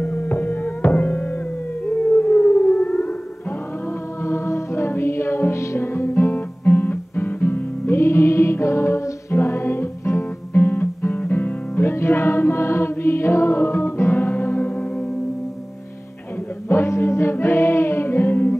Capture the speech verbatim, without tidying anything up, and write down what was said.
Pulse of the ocean, the eagle's flight, the drum of the old one, and the voices of ravens.